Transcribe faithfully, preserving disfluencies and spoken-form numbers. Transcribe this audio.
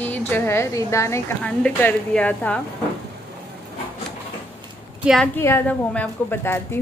जो है रिदा ने कांड कर दिया था। क्या किया था वो मैं आपको बताती।